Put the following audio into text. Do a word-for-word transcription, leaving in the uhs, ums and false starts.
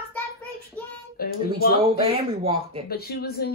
That bridge again? And we, we drove and we walked it. But you was in.